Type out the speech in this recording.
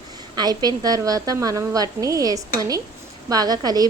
అయిపోయిన తర్వాత మనం వాటిని వేసుకొని బాగా కలిగి.